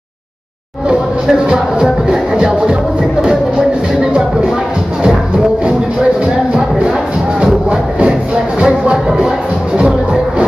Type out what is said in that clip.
This rapper's ever take yo, yo, take the level when you see me grab the mic. Got more booty flavor than Mike and Ike. You right, next, flex, raise right the flex. We're gonna take.